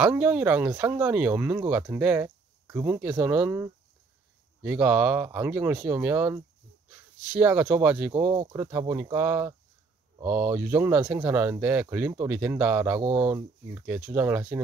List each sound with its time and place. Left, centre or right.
0.0 s speech: centre; by 8.6 s right
8.6 s speech: centre